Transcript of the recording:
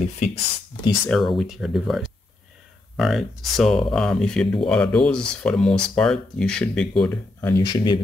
Fix this error with your device. All right, so if you do all of those for the most part, you should be good and you should be able